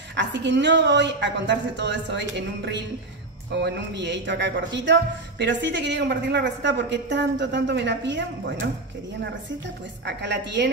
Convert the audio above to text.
Así que no voy a contarse todo eso hoy en un reel o en un videito acá cortito, pero sí te quería compartir la receta porque tanto, tanto me la piden. Bueno, querían la receta, pues acá la tienen.